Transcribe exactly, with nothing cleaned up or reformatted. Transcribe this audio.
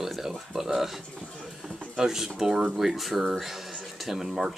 Really know, but uh, I was just bored waiting for Tim and Mark.